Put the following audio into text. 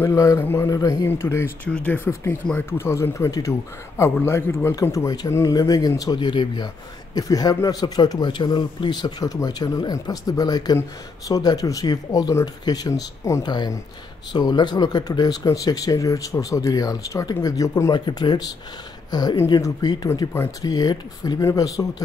Bismillahirrahmanirrahim. Today is Tuesday, 15th May 2022. I would like you to welcome to my channel Living in Saudi Arabia. If you have not subscribed to my channel, please subscribe to my channel and press the bell icon so that you receive all the notifications on time. So let's have a look at today's currency exchange rates for Saudi Riyal. Starting with the open market rates, Indian rupee 20.38, Filipino peso.